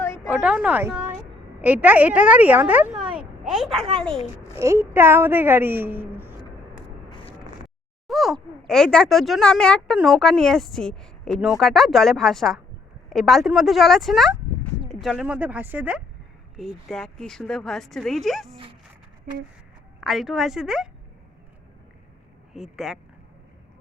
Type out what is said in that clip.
ওটাও নয়। এটা গাড়ি আমাদের? এইটা গাড়ি। এইটা আমাদের গাড়ি। ও, এই দেখ, তোর জন্য আমি একটা নৌকা নিয়ে এসেছি। এই নৌকাটা জলে ভাসা। এই বালতির মধ্যে জল আছে না, জলের মধ্যে ভাসিয়ে দে। এই দেখ কি সুন্দর ভাসছে, দেখেছিস? আর একটু ভাসিয়ে দে। এই দেখ।